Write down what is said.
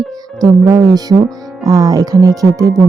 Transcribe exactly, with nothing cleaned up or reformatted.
তোমরাও এসো এখানে খেতে।